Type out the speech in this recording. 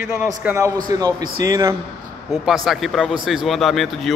Bem-vindo ao nosso canal Você na Oficina. Vou passar aqui para vocês o andamento de